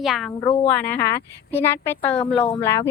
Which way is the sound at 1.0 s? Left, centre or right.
Left.